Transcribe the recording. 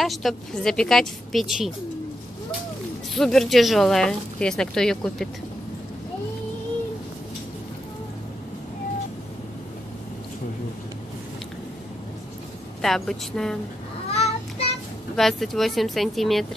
Чтобы запекать в печи. Супер тяжелая. Интересно, кто ее купит. Это обычная. 28 сантиметров.